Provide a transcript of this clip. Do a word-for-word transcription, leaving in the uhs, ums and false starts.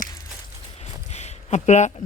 आपला.